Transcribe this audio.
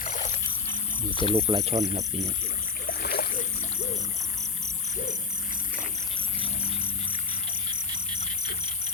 มีแต่ลูกปลาช่อนครับปีนี้